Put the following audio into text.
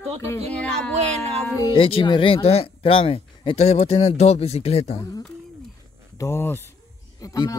Tiene una buena. Chimirrín, entonces, espérame. Entonces vos tenés dos bicicletas. Dos.